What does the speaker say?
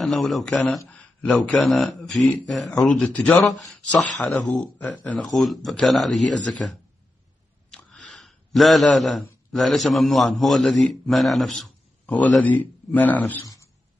أنه لو كان في عروض التجارة صح له، نقول كان عليه الزكاة. لا لا لا لا، ليس ممنوعا، هو الذي مانع نفسه، هو الذي مانع نفسه.